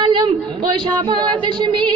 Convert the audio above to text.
आलम, ओ शाबा Kashmir.